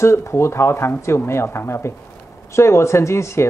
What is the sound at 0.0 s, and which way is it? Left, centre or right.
Speech, left.